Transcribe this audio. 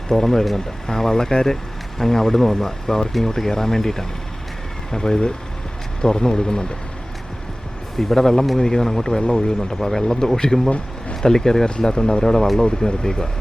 തുറന്നു വരുന്നുണ്ട്. ആ വള്ളക്കാർ അങ്ങ് അവിടുന്ന് വന്നതാണ്. അപ്പോൾ അവർക്ക് ഇങ്ങോട്ട് കയറാൻ വേണ്ടിയിട്ടാണ്. അപ്പോൾ ഇത് തുറന്നു കൊടുക്കുന്നുണ്ട്. ഇവിടെ വെള്ളം പൊങ്ങി നിൽക്കുന്നതുകൊണ്ട് അങ്ങോട്ട് വെള്ളം ഒഴുകുന്നുണ്ട്. അപ്പോൾ ആ വെള്ളം ഒഴുകുമ്പം തള്ളിക്കയറി വരത്തില്ലാത്തതുകൊണ്ട് അവരവിടെ വെള്ളം ഒതുക്കി നിർത്തിയേക്കുക.